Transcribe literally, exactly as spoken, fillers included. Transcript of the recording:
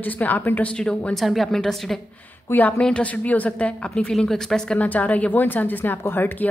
जिसमें आप इंटरेस्टेड हो, वो इंसान भी आप में इंटरेस्टेड है। कोई आप में इंटरेस्टेड भी हो सकता है, अपनी फीलिंग को एक्सप्रेस करना चाह रहा है, या वो इंसान जिसने आपको हर्ट किया।